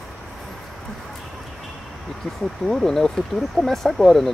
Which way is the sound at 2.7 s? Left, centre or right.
Centre.